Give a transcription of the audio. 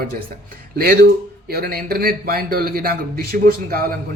చేస్తాను. లేదు ఎవరైనా ఇంటర్నెట్ పాయింట్ వాళ్ళకి నాకు డిస్ట్రిబ్యూషన్ కావాలనుకుంటే.